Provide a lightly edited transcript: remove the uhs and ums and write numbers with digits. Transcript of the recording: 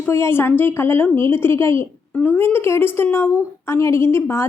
పోయాయి. సంజయ్ కళ్ళలో నీళ్లు తిరిగాయి. నువ్వెందుకు ఏడుస్తున్నావు అని అడిగింది.